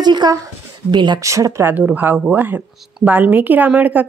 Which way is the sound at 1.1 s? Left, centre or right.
Right.